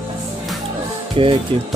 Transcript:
Oke, kita